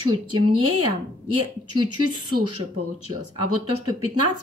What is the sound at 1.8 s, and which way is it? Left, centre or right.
Speech, right.